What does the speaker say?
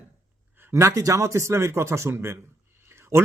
নাকি জামাত ইসলামের কথা শুনবেন?